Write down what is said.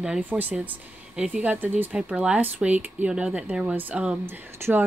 And if you got the newspaper last week, you'll know that there was $2.